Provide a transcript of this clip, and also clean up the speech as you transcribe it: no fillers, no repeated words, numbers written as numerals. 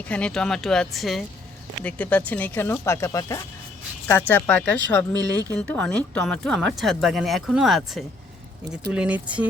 এখানে টমেটো আছে, দেখতে পাচ্ছেন, এখানেও পাকা পাকা কাঁচা পাকা সব মিলেই কিন্তু অনেক টমেটো আমার ছাদ বাগানে এখনও আছে। এই যে তুলে নিচ্ছি।